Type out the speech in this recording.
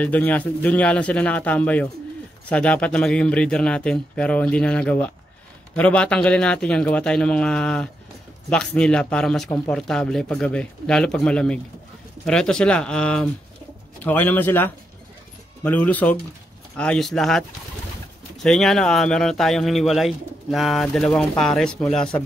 Doon nga lang sila nakatambay oh, sa dapat na magiging breeder natin, pero hindi na nagawa. Pero baka tanggalin natin yan, gawa tayo ng mga box nila para mas komportable pag gabi, lalo pag malamig. Pero ito sila, okay naman sila, malulusog, ayos lahat. So yun nga, no, meron na tayong hiniwalay na dalawang pares mula sa